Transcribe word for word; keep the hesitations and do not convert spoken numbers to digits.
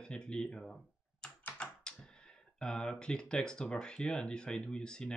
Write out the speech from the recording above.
Definitely uh, uh, click text over here, and if I do, you see now.